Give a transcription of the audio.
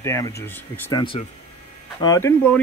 Damage is extensive. Didn't blow any.